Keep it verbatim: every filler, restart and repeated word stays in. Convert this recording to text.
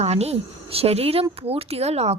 కానీ శరీరం పూర్తిగా లాక్.